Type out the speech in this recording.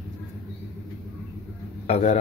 अगर।